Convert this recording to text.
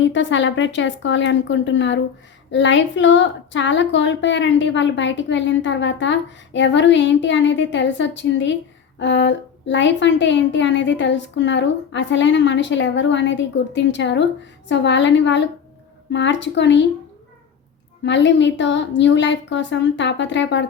మీతో సెలబ్రేట్ చేసుకోవాలి అనుకుంటున్నారు. లైఫ్లో చాలా కోల్పోయారండి వాళ్ళు. బయటికి వెళ్ళిన తర్వాత ఎవరు ఏంటి అనేది తెలిసొచ్చింది. లైఫ్ అంటే ఏంటి అనేది తెలుసుకున్నారు. అసలైన మనుషులు ఎవరు అనేది గుర్తించారు. సో వాళ్ళని వాళ్ళు మార్చుకొని మళ్ళీ మీతో న్యూ లైఫ్ కోసం తాపత్రయపడుతున్నారు.